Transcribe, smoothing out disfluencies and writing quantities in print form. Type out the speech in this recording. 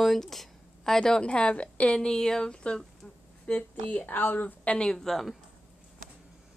I don't have any of the 50 out of any of them.